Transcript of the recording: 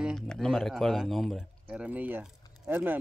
No me recuerdo el nombre. Jeremías.